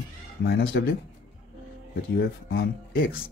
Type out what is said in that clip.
minus W dot UF on X.